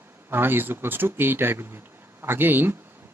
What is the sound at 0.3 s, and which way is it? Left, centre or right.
Speech, right.